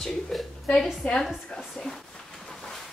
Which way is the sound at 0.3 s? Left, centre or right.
Centre.